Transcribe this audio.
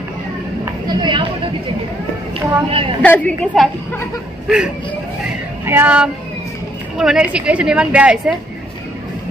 Dustbin के साथ। মোৰ মানে চিটুৱেশ্যন ইমান বেয়া হৈছে।